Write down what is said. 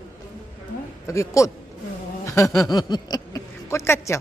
여기 꽃. 꽃 같죠?